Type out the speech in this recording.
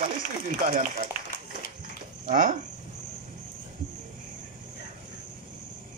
Palestine din tayo. Ha?